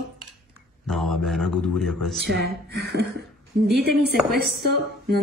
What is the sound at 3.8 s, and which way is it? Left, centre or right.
A woman's voice, right.